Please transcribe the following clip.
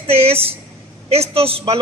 Estos valores.